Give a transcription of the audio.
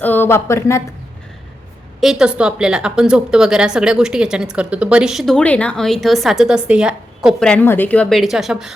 वापरण्यात येत असतो आपल्याला. आपण झोपतो वगैरे सगळ्या गोष्टी याच्यानेच करतो. तर बरीचशी धूळ आहे ना इथं साचत असते ह्या कोपऱ्यांमध्ये किंवा बेडच्या अशा.